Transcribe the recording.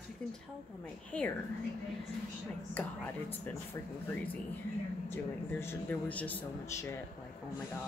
You can tell by my hair. My God, it's been freaking crazy doing. There was just so much shit. Like, oh my God.